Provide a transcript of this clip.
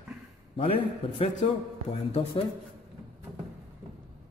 ¿Vale? Perfecto. Pues entonces